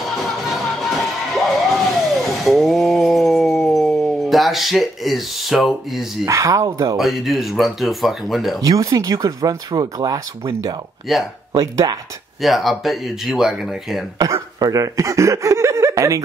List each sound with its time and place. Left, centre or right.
0.0 s music: centre
1.5 s vehicle: centre
6.2 s speech: right
7.0 s speech: centre
8.5 s speech: right
11.1 s speech: centre
11.6 s speech: right
12.4 s speech: centre
14.1 s speech: right